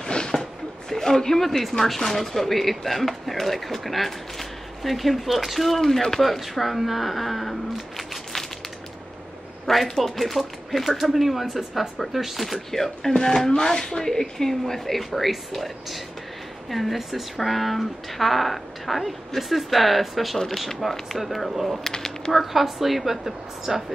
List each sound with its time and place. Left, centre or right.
0.0 s a sound: left
0.3 s a sound: centre
2.0 s speech: centre
9.7 s speech: centre
11.1 s speech: centre
12.5 s speech: centre
21.5 s speech: centre
21.8 s speech: centre
22.3 s speech: centre